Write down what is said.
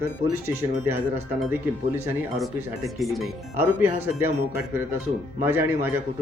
Police स्टेशनमध्ये हजर असताना देखील पोलिसांनी आरोपीस अटक केली नाही. आरोपी हा सध्या मोकाट फिरत असून माझ्या आणि माझ्या कुटुंब.